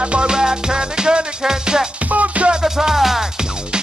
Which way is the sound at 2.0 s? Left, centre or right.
Right.